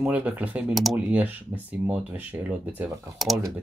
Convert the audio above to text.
שימו לב, בקלפי בלבול יש משימות ושאלות בצבע כחול.